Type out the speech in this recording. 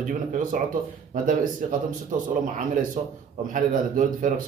Jibina kaga socoto, maadaama SSC Khaatumo si toos ula macaamilayso oo maxaa la yihahda dowladda federaalka.